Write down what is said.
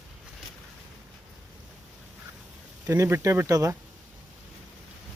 ತೆನಿ ಬಿಟ್ಟೇ ಬಿಟ್ಟದ.